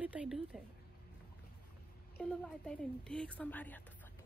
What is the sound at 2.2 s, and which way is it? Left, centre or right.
A woman's voice, centre.